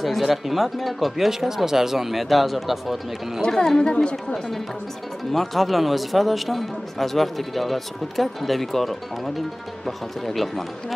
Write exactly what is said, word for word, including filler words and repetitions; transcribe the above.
یک ذره قیمت میاد، کاپیاش کس باز ارزان میاد، ده هزار تفاوت می‌کنه. چقدر مدت می‌شه که خودتون در کار مصروف؟ ما قبلا وظیفه داشتم، از وقتی که دولت سقوط کرد دمی کار آمدیم به خاطر یک لقمه.